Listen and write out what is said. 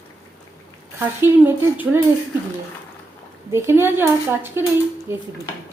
খাসির মেটের ঝোলের রেসিপি নিয়ে। দেখে নেওয়া যাক আজকের এই রেসিপিটি।